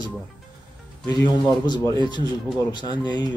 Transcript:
Var. Milyonlarımız var. Elçin Zülfüqarov, sənin nəyin yoxdur?